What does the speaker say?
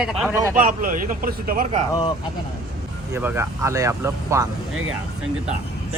पान खाऊ पहा आपलं एकदम प्रसिद्ध बरं का. हो, खातो ना. हे बघा, आलंय आपलं पान. हे घ्या संगीता.